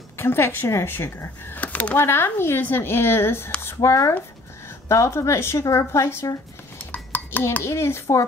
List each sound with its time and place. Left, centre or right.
0.2 s a woman's voice: left
2.0 s a woman's voice: left
6.9 s dishes: left
7.6 s a woman's voice: left